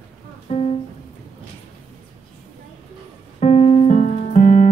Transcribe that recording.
(no speech)